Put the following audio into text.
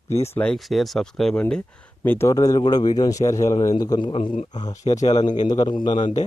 Please like, share, subscribe అండి. మీ తోటి రైతులు కూడా వీడియోని షేర్ చేయాలని ఎందుకు అనుకుంటున్నానంటే.